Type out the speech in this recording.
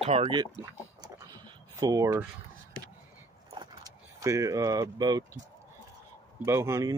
Target for bow hunting.